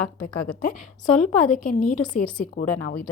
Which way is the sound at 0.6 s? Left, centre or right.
Left.